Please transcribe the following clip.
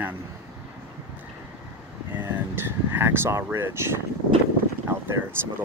And Hacksaw Ridge out there, some of the